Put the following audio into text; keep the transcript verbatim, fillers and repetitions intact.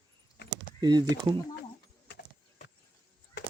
এই যে দেখুন।